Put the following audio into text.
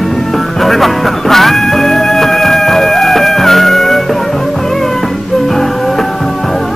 Let me rock the.